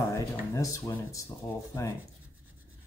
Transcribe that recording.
On this one, it's the whole thing.